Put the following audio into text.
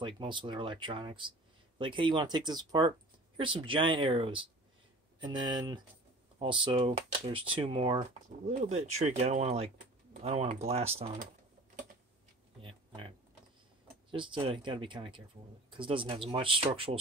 Like most of their electronics. Like, hey, you want to take this apart? Here's some giant arrows. And then also there's two more. It's a little bit tricky. I don't want to blast on it. Yeah, all right. Just got to be kind of careful with it because it doesn't have as much structural